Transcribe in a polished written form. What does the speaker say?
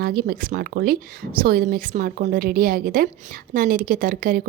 Mix ಮಾಡ್ಕೊಳ್ಳಿ. So ಇದು mix ಮಾಡಿಕೊಂಡು ರೆಡಿ ಆಗಿದೆ. ನಾನು ಇದಕ್ಕೆ ತರಕಾರಿ.